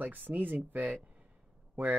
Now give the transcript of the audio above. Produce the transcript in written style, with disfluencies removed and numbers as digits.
Like sneezing fit where